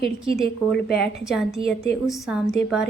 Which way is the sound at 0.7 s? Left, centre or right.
Left.